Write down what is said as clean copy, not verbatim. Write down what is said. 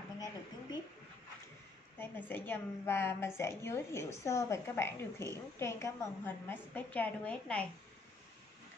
Mình nghe được tiếng bíp. Đây mình sẽ dầm và mình sẽ giới thiệu sơ về cái bảng điều khiển trên cái màn hình máy Spectra Duet này.